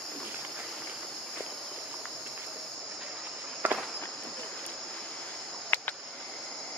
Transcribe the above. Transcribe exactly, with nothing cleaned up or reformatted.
(no speech)